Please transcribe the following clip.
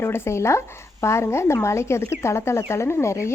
அறுவடை செய்யலாம். பாருங்கள், இந்த மழைக்கு அதுக்கு தலை தலை தலைன்னு நிறைய.